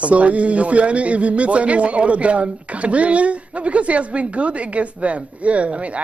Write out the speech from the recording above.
So if he meets anyone other than really? No, because he has been good against them. Yeah. I mean,